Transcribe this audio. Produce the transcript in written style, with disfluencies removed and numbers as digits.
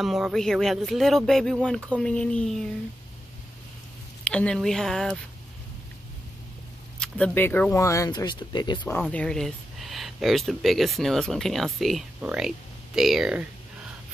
More over here. We have this little baby one coming in here. And then we have the bigger ones. Where's the biggest one? Oh, there it is. There's the biggest, newest one. Can y'all see? Right there.